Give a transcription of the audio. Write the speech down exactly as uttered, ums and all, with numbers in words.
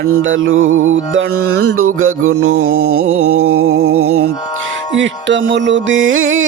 దండలు దండుగగును ఇష్టములు.